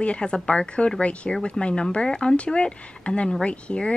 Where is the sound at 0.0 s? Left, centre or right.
Left.